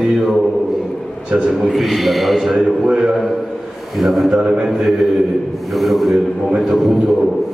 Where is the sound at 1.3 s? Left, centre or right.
Centre.